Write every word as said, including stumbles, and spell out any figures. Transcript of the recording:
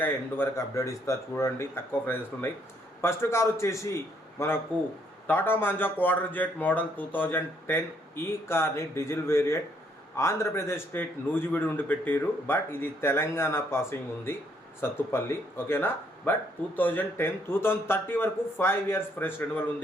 End వరకు update ఇస్తా చూడండి తక్కువ ప్రైజెస్ ఉన్నాయి ఫస్ట్ కార్ వచ్చేసి మనకు Tata Manza Quadrajet model two thousand ten ఈ కార్ని diesel variant Andhra Pradesh state Nuzvid నుండి పెట్టారు బట్ ఇది తెలంగాణ పాసింగ్ ఉంది సత్తుపల్లి ఓకేనా but two thousand ten two thousand thirty వరకు five years fresh renewal ఉంది.